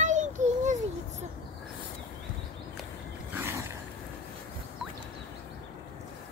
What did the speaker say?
Маленький не злится.